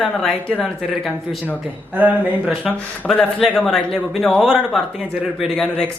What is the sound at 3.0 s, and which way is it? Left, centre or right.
A woman's voice, centre.